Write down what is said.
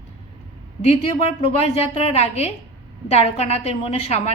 দ্বিতীয়বার প্রবাস যাত্রার আগে দ্বারকানাথের মনে সামান্য।